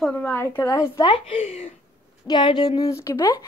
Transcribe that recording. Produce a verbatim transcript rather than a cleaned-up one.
Telefonum arkadaşlar. Gördüğünüz gibi.